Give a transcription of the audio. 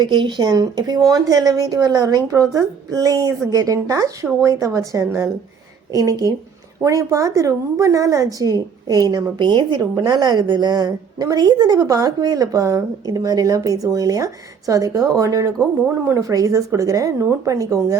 Education. If you want to elevate your learning process, please get in touch with our channel. இன்னைக்கு உன்னைய பார்த்து ரொம்ப நாள் ஆச்சு. ஏய், நம்ம பேசி ரொம்ப நாள் ஆகுதுல்ல, நம்ம ரீசன் இப்போ பார்க்கவே இல்லைப்பா, இது மாதிரிலாம் பேசுவோம் இல்லையா? ஸோ அதுக்கு ஒன்று ஒன்றுக்கும் மூணு மூணு ஃப்ரேசஸ் கொடுக்குறேன், நோட் பண்ணிக்கோங்க.